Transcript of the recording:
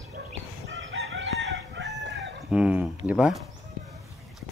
Di ba?